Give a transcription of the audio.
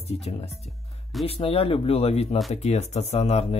Растительности. Лично я люблю ловить на такие стационарные.